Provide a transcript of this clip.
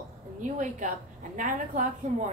And you wake up at 9 o'clock in the morning.